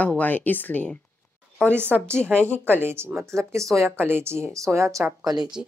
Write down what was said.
हुआ है इसलिए। और ये सब्जी है ही कलेजी, मतलब कि सोया कलेजी है, सोया चाप कलेजी।